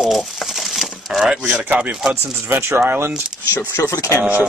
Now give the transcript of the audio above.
All right, we got a copy of Hudson's Adventure Island. Show it for the camera.